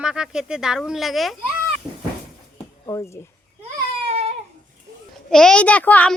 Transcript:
মাখা খেতে দারুণ লাগে। ওই যে এই দেখো।